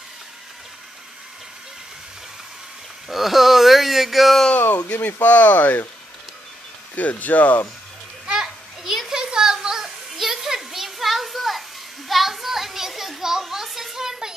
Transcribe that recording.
Oh, there you go. Give me 5. Good job. You could be Bowser, and you could go versus him, but